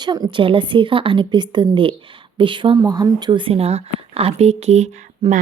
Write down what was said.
జలసీగా అనిపిస్తుంది. విశ్వ మొహం చూసిన అభికి.